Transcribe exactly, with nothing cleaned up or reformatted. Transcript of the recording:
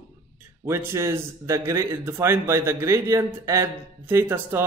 which is the defined by the gradient at theta star.